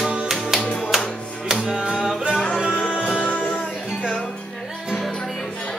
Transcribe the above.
Y una branca.